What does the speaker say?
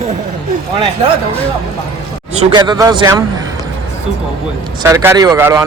શું કહેતો હતો શ્યામ? શું કહું, બોલ. સરકારી વગાડવાનું.